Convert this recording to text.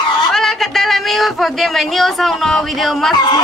Hola, ¿qué tal amigos? Pues bienvenidos a un nuevo video más.